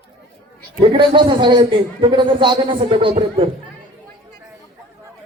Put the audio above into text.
इकडेच बसा सगळ्यांनी, तिकडे जर जागा नसेल तर कोपऱ्यात तर.